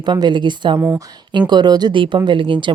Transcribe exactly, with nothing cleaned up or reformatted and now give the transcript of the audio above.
దీపం వెలిగిస్తాము, ఇంకో రోజు దీపం వెలిగించము.